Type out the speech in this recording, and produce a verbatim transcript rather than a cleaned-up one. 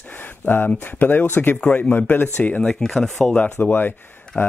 Um, but they also give great mobility, and they can kind of fold out of the way.